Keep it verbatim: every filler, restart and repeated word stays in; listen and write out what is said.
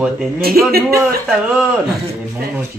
Tiền nhiên có nuôi tớ nó chỉ mong nó chỉ.